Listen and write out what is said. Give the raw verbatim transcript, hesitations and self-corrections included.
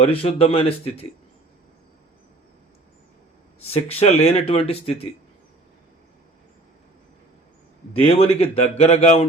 పరిశుద్ధమైన స్థితి, శిక్ష లేనటువంటి స్థితి, దేవునికి దగ్గరగా.